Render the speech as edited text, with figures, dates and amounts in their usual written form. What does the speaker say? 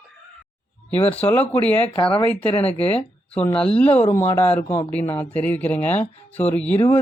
இவர் சொல்லக்கூடிய கறவை திறனுக்கு ஸோ நல்ல ஒரு மாடாக இருக்கும் அப்படின்னு நான் தெரிவிக்கிறேங்க. ஸோ ஒரு 20.